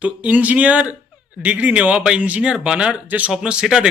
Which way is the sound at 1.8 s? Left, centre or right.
Centre.